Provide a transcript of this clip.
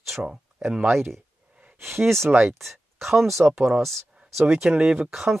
Strong and mighty. His light comes upon us so we can live confidently.